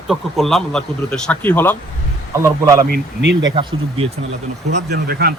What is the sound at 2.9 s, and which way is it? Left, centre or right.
Speech, right.